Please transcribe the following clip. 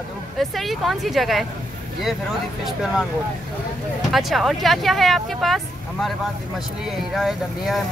Sir ये कौन सी जगह है? ये फिरोजी फिश पहलवान रोड। अच्छा, और क्या क्या है आपके पास? हमारे पास मछली है, हीरा है, दंदिया है।